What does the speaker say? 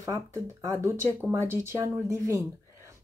Fapt aduce cu magicianul divin.